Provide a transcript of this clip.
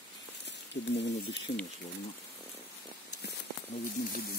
Я думав, воно дощем йшло, воно одним грибом.